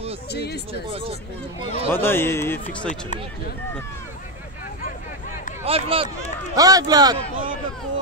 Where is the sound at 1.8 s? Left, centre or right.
Centre.